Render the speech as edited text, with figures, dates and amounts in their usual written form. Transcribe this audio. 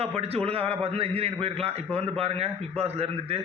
படித்து ஒழுங்காக வேலை பார்த்து இன்ஜினியர் போயிருக்கலாம். இப்போ வந்து பாருங்கள், பிக் பாஸ்ல இருந்துட்டு.